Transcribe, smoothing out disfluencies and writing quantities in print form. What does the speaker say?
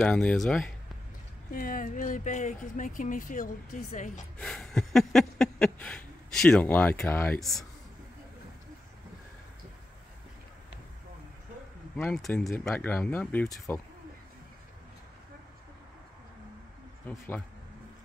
Down there, Zoe. Yeah, really big. It's making me feel dizzy. She don't like heights. Mountains in background, that beautiful. Lovely.